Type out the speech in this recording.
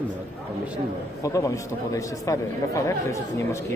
Pomyślimy. Podoba mi się to podejście, stary. Rafale, jak to jest, że ty nie masz kija?